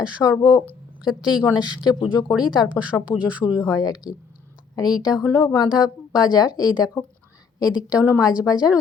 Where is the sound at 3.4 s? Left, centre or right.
Centre.